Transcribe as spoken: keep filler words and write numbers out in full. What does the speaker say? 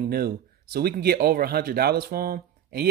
New. So we can get over a hundred dollars for them. And yeah.